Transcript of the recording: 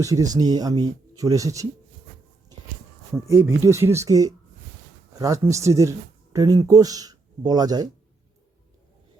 Series নিয়ে আমি চলে এসেছি। এই ভিডিও সিরিজকে রাজমিস্ত্রিদের ট্রেনিং কোর্স বলা যায়।